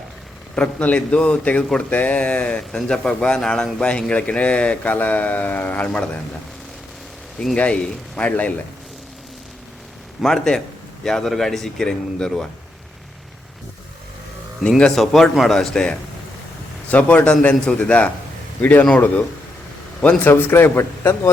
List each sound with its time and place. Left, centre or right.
0.5 s a man's voice: left
2.7 s speech: centre; by 5.9 s left
7.5 s a man's voice: left
10.2 s speech: centre
14.9 s speech: centre
16.9 s a man's voice: left
20.3 s a man's voice: left